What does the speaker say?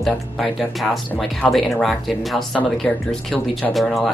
Death by Deathcast and like how they interacted and how some of the characters killed each other and all that.